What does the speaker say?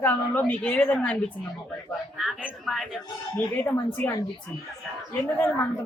కాలంలో మీకు ఏ విధంగా అనిపించిందమ్మా పరిపాలన? నాకైతే బాగానే ఉంది. మీకైతే మంచిగా అనిపించింది. ఎందుకని మనకు?